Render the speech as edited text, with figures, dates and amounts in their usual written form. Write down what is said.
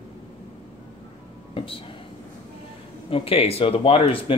Oops. Okay, so the water's been